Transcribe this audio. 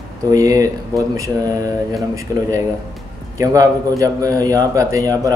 तो ये बहुत जो है ना मुश्किल हो जाएगा, क्योंकि आपको जब यहाँ पर आते हैं, यहाँ पर।